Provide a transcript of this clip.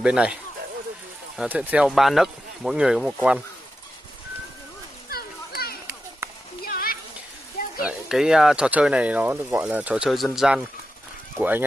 Bên này theo ba nấc, mỗi người có một con. Đấy, cái trò chơi này nó được gọi là trò chơi dân gian của anh.